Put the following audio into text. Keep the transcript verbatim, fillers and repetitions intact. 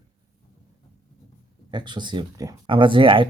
একশো সিএফটি। আমরা যে আই.